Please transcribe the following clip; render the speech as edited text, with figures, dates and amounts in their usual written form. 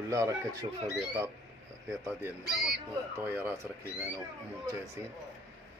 لا راه كتشوفوا l'état ديال الطويرات راه كيبانوا ممتازين.